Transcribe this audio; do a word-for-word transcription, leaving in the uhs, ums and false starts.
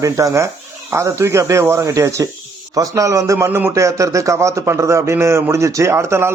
அப்படின்ட்டாங்க. அதை தூக்கி அப்படியே ஓரம் கட்டியாச்சு. ஃபர்ஸ்ட் நாள் வந்து மண்ணு மூட்டை ஏற்றுறது, கவாத்து பண்ணுறது அப்படின்னு முடிஞ்சிச்சு. அடுத்த நாள்.